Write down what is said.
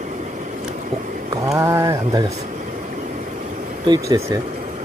아, 안 달렸어. 또 입질했어요.